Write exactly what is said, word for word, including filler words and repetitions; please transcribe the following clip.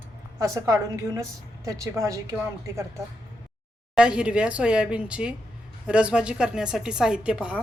असं काढून घेऊनच त्याची भाजी किंवा आमटी करतात. या हिरव्या सोयाबीनची रसभाजी करण्यासाठी साहित्य पहा.